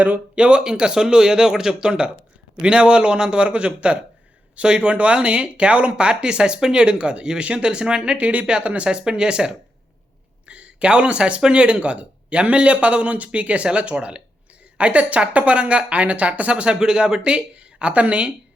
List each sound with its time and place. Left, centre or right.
0.0 s speech: right